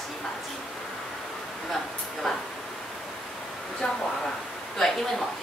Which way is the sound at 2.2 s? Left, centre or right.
Centre.